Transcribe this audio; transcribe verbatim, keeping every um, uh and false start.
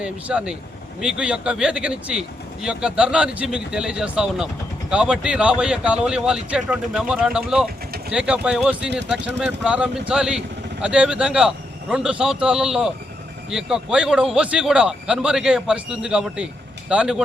విషయాన్ని మీకు ఈ యొక్క వేదిక నుంచి, ఈ యొక్క ధర్నా నుంచి మీకు తెలియజేస్తా ఉన్నాం. కాబట్టి రాబోయే కాలంలో వాళ్ళు ఇచ్చేటువంటి మెమోరాండంలో జేకపై ఓసీని తక్షణమే ప్రారంభించాలి. అదేవిధంగా రెండు సంవత్సరాలలో ఈ యొక్క కోయగూడెం ఓసీ కూడా కనుమరుగయ్యే పరిస్థితి ఉంది కాబట్టి దాన్ని కూడా.